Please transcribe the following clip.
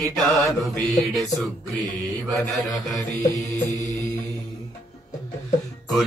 టాను వీడె Sugriva Narahari.